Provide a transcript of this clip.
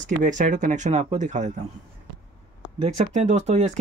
इसकी back side connection आपको दिखा देता हूँ। देख सकते हैं दोस्तों, ये इसकी।